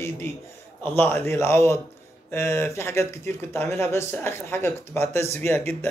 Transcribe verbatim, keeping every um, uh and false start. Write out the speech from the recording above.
الله عليه العوض. آه، في حاجات كتير كنت عاملها، بس آخر حاجة كنت بعتز بيها جدا.